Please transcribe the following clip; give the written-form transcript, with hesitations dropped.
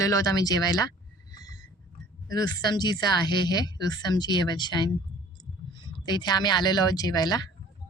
आलेलो आहोत आम्ही जेवायला. रुस्तमजीचं आहे हे, रुस्तमजी एव्हरशाईन. तर इथे आम्ही आलेलो आहोत जेवायला.